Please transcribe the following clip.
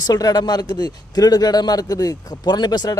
சொல்கிற இடமா இருக்குது, திருடுகிற இடமா இருக்குது, புரணி பேசுகிற.